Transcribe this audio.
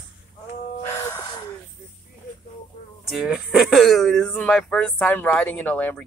Dude, this is my first time riding in a Lamborghini.